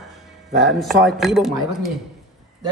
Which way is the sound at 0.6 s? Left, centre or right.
Centre.